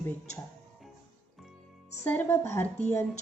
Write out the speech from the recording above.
शुभेच्छा. सर्व भारतीयांच्या.